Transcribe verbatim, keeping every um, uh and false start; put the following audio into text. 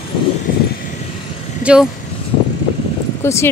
जो कुछ ही।